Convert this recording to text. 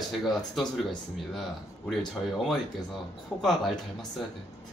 제가 듣던 소리가 있습니다. 우리 저희 어머니께서 코가 날 닮았어야 돼.